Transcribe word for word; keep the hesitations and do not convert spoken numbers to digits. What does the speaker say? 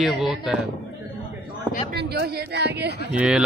ये वो होता है। कैप्टन जोश है आगे। ये।